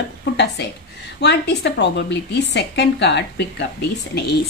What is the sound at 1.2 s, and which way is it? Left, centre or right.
A woman's voice, left.